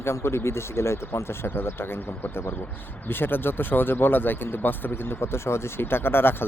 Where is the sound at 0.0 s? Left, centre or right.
Left.